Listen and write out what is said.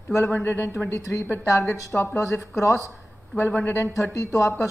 1223 पे target, stop loss if cross 1230 तो आपका।